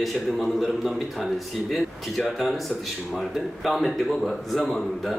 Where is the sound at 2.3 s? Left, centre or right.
Centre.